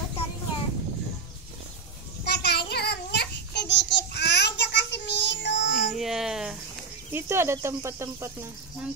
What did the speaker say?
Botolnya. Katanya omnya sedikit aja kasih minum. Iya. Itu ada tempat-tempat nah.